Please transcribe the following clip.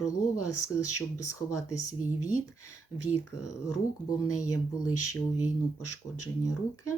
Орлова, щоб сховати свій вік, вік рук, бо в неї були ще у війну пошкоджені руки.